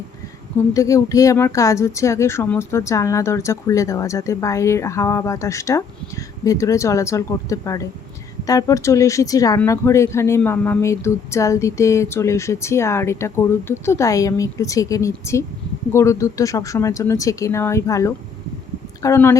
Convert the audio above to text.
ঘুম থেকে উঠেই আমার কাজ হচ্ছে আগে সমস্ত জানলা দরজা খুলে দেওয়া, যাতে বাইরের হাওয়া বাতাসটা ভেতরে চলাচল করতে পারে। তারপর চলে এসেছি রান্নাঘরে। এখানে মামামের দুধ জাল দিতে চলে এসেছি। আর এটা গরুর দুধ তো, তাই আমি একটু ছেঁকে নিচ্ছি। গরুর দুধ তো সবসময়ের জন্য ছেঁকে নেওয়াই ভালো, কারণ অনেক।